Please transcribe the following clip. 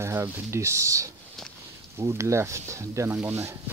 I have this wood left, then I'm gonna